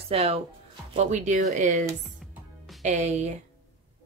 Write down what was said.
So what we do is a